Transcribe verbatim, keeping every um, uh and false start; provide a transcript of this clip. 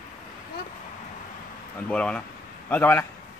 Ăn bộ là nó. Đó, rồi này.